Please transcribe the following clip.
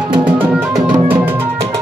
(no speech)